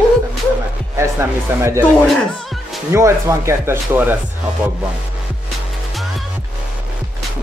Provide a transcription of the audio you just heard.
Ezt nem hiszem el, gyerekek. Torres! 82-es Torres a pakban.